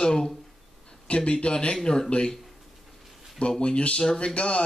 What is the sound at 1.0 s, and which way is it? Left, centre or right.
Speech, left.